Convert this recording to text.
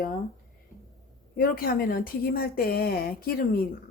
이렇게 하면은 튀김할 때 기름이